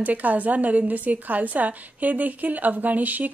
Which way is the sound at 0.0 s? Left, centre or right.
Right.